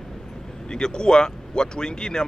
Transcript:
Ingekuwa watu wengine.